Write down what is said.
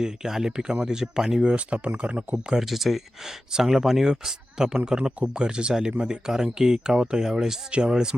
की आले पिकामध्ये जे पाणी व्यवस्थापन करणं खूप गरजेचं आहे. चांगलं पाणी व्यवस्थापन करणं खूप गरजेचं आहे आलेमध्ये, कारण की का होतं, यावेळेस ज्यावेळेस.